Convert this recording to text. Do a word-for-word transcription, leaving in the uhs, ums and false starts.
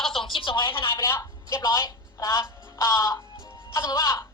ก็ส่งคลิปส่งอะไรให้ทนายไปแล้ว เรียบร้อยนะเอ่อ ถ้าสมมติว่า